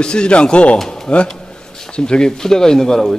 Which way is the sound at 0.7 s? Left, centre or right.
Centre.